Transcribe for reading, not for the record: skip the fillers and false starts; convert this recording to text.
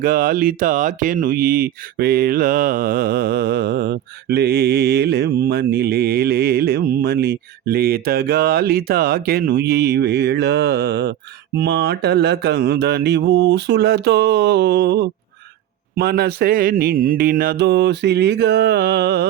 గాలి తాకెను ఈ వేళ. లేలెమ్మని లేలేలెమ్మని లేత గాలి తాకెను ఈ వేళ. మాటల కందని ఊసులతో మనసే నిండిన దోసిలిగా.